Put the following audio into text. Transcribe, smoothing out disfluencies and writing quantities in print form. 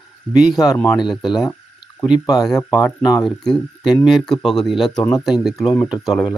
பீகார் மாநிலத்தில் குறிப்பாக பாட்னாவிற்கு தென்மேற்கு பகுதியில் 95 கிலோமீட்டர் தொலைவில்.